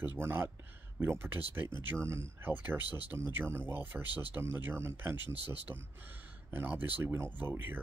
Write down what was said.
Because we don't participate in the German healthcare system, the German welfare system, the German pension system, and obviously we don't vote here.